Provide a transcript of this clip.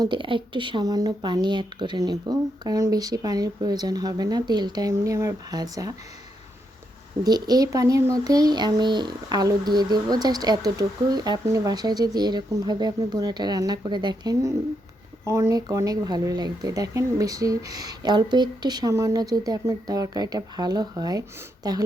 মধ্যে একটু সামান্য পানি অ্যাড করে নেব, কারণ বেশি পানির প্রয়োজন হবে না, তেলটা এমনি আমার ভাজা। দিয়ে এই পানির মধ্যেই আমি আলু দিয়ে দেবো, জাস্ট এতটুকুই। আপনি বাসায় যদি এরকমভাবে আপনি বোনাটা রান্না করে দেখেন, অনেক অনেক ভালো লাগবে। দেখেন বেশি অল্প একটু সামান্য যদি আপনার তরকারিটা ভালো হয় তাহলে।